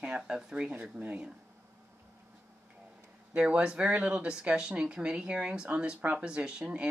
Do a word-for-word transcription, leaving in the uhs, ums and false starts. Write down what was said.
Cap of three hundred million dollars. There was very little discussion in committee hearings on this proposition.